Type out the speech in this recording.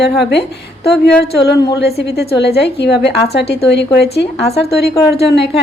হবে। তো ভিউয়ার, চলুন মূল রেসিপিতে চলে যাই, কিভাবে আচারটি তৈরি করেছি। আচার তৈরি করার জন্য এখানে